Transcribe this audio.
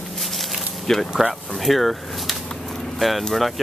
Give it crap from here, and we're not